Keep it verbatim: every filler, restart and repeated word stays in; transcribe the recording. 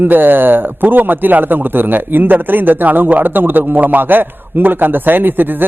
இந்த புருவ மத்தியில் அழுத்தம் கொடுத்துருங்க. இந்த இடத்துல இந்த இடத்துல அழுத்தம் அழுத்தம் கொடுத்ததுக்கு மூலமாக உங்களுக்கு அந்த சைனஸ்.